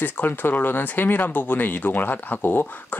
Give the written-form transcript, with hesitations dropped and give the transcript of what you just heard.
컨트롤러는 세밀한 부분에 이동을 하고.